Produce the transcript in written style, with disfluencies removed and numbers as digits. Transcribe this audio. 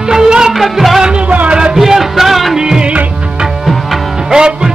الله ته ګران واړه دي اساني. او.